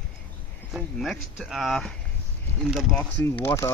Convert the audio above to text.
Okay, next in the boxing, what